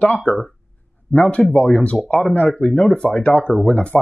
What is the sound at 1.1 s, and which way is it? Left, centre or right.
Speech, left.